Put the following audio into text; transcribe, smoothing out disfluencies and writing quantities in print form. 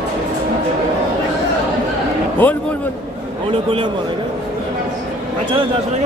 Bo'l, bo'l, bo'l. O'la ko'la ham bor aka. Qanchadan, Jasur aka?